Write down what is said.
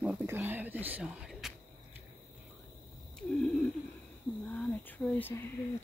What have we got over this side? Banana trees over there.